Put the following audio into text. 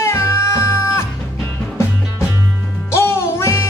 Ooh,